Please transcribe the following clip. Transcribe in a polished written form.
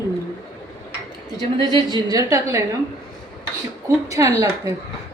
त्याच्यामध्ये जे जिंजर टाकलं आहे ना, ते खूप छान लागते.